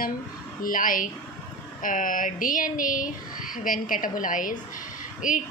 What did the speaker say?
Like DNA, when catabolized, it